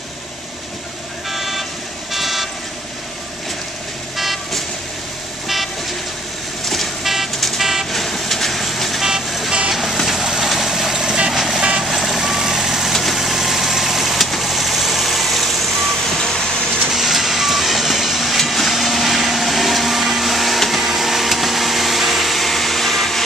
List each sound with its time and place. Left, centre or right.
1.3 s vehicle: centre
4.2 s vehicle: centre
6.6 s vehicle: centre
7.1 s vehicle: centre
11.3 s vehicle: centre
16.9 s vehicle: centre